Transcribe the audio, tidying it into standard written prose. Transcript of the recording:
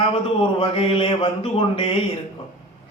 ஒரு வகையிலே வந்து கொண்டே இருக்கும்.